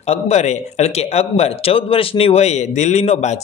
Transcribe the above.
અકબરે, એટલે કે અકબર 14 વર્ષની વયે દિલ્હીનો બાદશાહ.